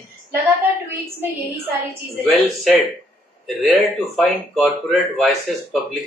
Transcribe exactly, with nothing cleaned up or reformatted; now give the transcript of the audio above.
लगातार ट्वीट्स में यही सारी चीजें। Well said. Rare to find corporate voices public.